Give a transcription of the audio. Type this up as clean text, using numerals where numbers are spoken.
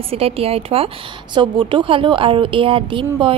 আছিলে তিয়াই থোৱা, চ' বুটো খালোঁ আৰু এয়া ডিম বইল।